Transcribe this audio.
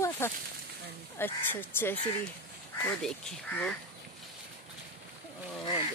हुआ था। अच्छा, इसीलिए वो देखिए वो।